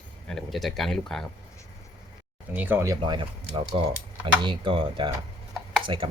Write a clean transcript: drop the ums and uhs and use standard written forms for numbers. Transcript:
เดี๋ยวผมจะจัดการให้ลูกค้าครับ อันนี้ก็เรียบร้อยครับ เราก็อันนี้ก็จะ ใส่กับ